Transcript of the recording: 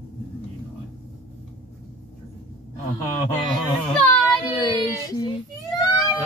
You know it. Oh. Sorry.